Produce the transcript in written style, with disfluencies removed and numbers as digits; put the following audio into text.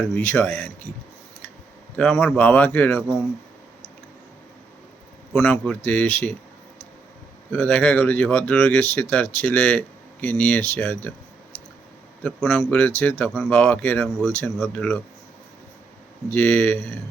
বিষয় আর কি। তো আমার বাবাকে এরকম প্রণাম করতে এসে এবার দেখা গেল যে ভদ্রলোক এসছে, তার ছেলেকে নিয়ে এসছে হয়তো, তো প্রণাম করেছে। তখন বাবাকে এরকম বলছেন ভদ্রলোক যে,